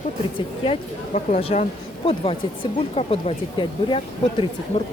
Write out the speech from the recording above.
По 35 баклажан, по 20 цибулька, по 25 буряк, по 30 морква.